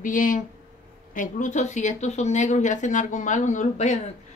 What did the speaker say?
Bien. Incluso si estos son negros y hacen algo malo, no los vayan.